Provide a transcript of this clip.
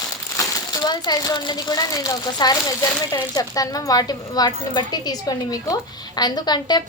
12 సైజ్లో ఉన్నది కూడా నేను ఒకసారి మెజర్మెంట్ అనేది చెప్తాను మ్యామ్. వాటిని బట్టి తీసుకోండి మీకు, ఎందుకంటే.